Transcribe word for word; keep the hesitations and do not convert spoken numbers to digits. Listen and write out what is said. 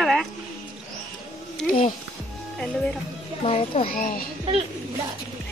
ए, aloe vera. हमारे तो है।